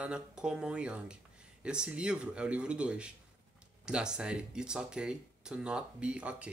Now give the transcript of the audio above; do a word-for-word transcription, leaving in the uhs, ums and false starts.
Ana Coleman Young. Esse livro é o livro dois da série It's Okay to Not Be Okay.